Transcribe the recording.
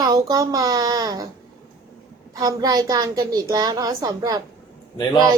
เราก็มา ทำรายการกันอีกแล้วนะคะสำหรับ ในรอบ